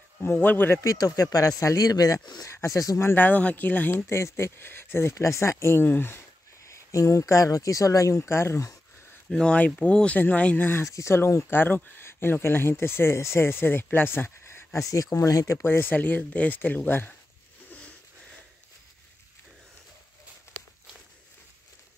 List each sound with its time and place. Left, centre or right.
0.2 s speech: left
0.7 s speech: left
3.2 s speech: left
4.1 s speech: left
6.6 s speech: left
9.3 s speech: centre; by 10.9 s left
10.9 s speech: left
11.5 s speech: left
14.9 s speech: left
17.6 s a sound: centre